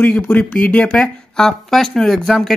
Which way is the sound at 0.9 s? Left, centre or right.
Centre.